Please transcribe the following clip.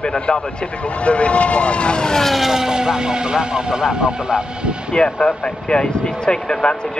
Been another typical Lewis drive. Lap after lap after lap after lap. Yeah, perfect. Yeah, he's taken advantage.